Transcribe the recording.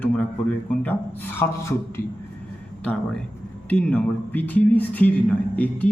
তোমরা করবে কোনটা? 67। তারপরে 3 নম্বর, পৃথিবী স্থির নয়, এটি।